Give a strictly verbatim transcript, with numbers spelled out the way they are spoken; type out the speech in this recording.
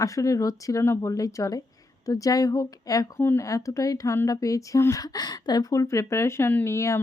আসলে রোদ ছিল না বললেই চলে। তো যাই হোক, এখন এতটাই ঠান্ডা পেয়েছি আমরা, তাই ফুল প্রিপারেশান নিয়ে।